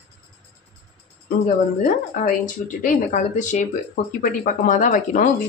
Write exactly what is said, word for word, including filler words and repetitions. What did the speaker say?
இங்கே வந்து அரை இன்ச் விட்டுட்டு இந்த கழுத்து ஷேப்பு கொக்கிப்பட்டி பக்கமாக தான் வைக்கணும்.